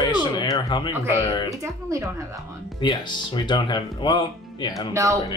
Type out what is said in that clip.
Air Hummingbird. Okay, we definitely don't have that one. Yes, we don't have. Well, yeah, I don't think we do.